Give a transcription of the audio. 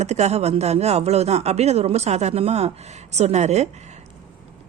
பணத்துக்காக வந்தாங்க, அவ்வளவுதான் அப்படின்னு அது ரொம்ப சாதாரணமாக சொன்னார்.